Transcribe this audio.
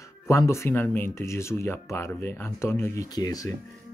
Quando finalmente Gesù gli apparve, Antonio gli chiese: